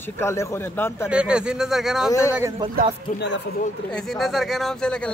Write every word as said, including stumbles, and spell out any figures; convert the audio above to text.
शिकल देखो ने दांत देखो। ऐसी नजर के नाम से लगे बंदा दुनिया का फजूल तरीन ऐसी नजर के नाम से लगे।